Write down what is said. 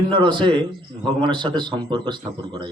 বিভিন্ন রসে ভগবানের সাথে সম্পর্ক স্থাপন করা।